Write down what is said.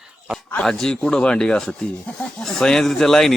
आजी कुठं भांडी घासती सह्याद्रीच्या लाईनी.